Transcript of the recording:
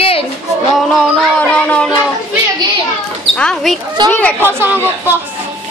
Again. No, no, no, no, no, no. Play again. Ah, we Someone go pause, someone go pause.